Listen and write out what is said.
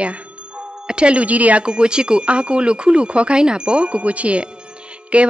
အထက်လူကြီးတွေကကိုကိုချစ်ကိုအားကိုးလို့ခုလူခေါ်ခိုင်းတာပေါ့ကိုကိုချစ်ရဲ့။ကဲ။